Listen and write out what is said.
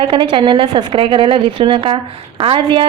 आणि चॅनलला सबस्क्राईब करायला विसरू नका. आज या.